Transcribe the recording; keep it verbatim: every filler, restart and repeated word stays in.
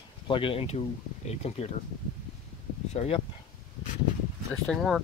Plug it into a computer. So yep, this thing works.